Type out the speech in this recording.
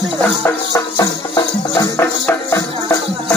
(no speech)